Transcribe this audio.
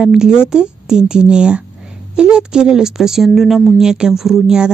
Ramillete tintinea. Ella adquiere la expresión de una muñeca enfurruñada.